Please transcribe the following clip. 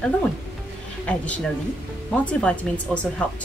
alone. Additionally, multivitamins also help